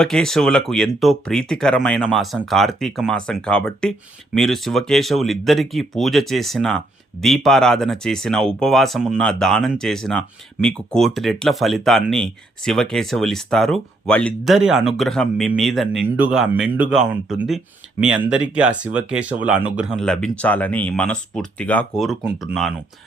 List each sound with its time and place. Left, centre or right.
0.0 s speech: centre